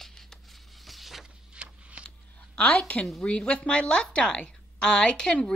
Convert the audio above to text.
I can read with my left eye. I can